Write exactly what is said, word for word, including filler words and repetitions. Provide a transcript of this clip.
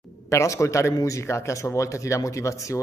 Per ascoltare musica che a sua volta ti dà motivazione.